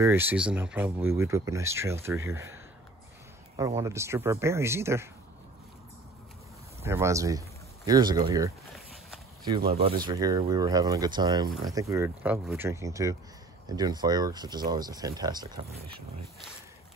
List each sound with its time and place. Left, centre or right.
0.0 s speech: centre
3.5 s speech: centre
6.8 s speech: centre
10.0 s speech: centre